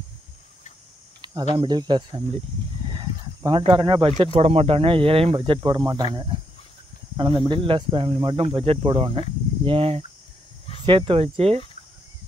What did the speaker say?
அதான் middle class family. பணக்காரங்க budget போட மாட்டாங்க, ஏழையும் பட்ஜெட் போட மாட்டாங்க. ஆனால் இந்த middle class family மட்டும் பட்ஜெட் போடுவாங்க. ஏன்? சேர்த்து வச்சு.